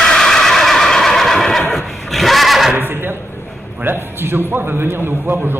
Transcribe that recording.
Voilà, qui je crois va venir nous voir aujourd'hui.